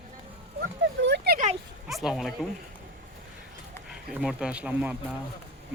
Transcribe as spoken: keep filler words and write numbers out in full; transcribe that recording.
কত দূর থেকে আইছি। আসসালামু আলাইকুম। এই মুহূর্তে আসলাম আপনার।